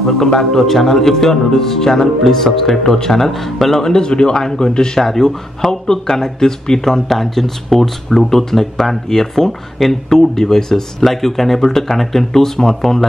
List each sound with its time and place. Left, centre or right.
0.0 s a man's voice: centre
3.8 s a man's voice: left; by 9.9 s centre
10.0 s speech: centre